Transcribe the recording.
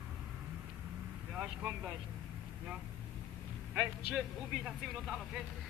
Ja, ich komm gleich. Ja. Hey, chill, ruf mich nach 10 Minuten an, okay?